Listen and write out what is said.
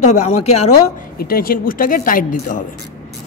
হবে? আমাকে আরও এই টেনশন বুশটাকে টাইট দিতে হবে।